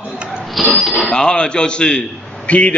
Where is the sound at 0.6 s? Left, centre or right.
Centre.